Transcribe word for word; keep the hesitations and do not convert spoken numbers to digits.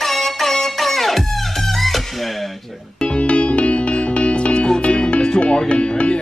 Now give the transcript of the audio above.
Yeah, yeah, exactly. This one's cool too. It's too organ, right? Yeah.